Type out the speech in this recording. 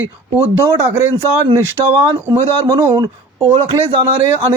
उद्धव ठाकरेंचा निष्ठावान उमेदवार म्हणून ओळखले जाणारे.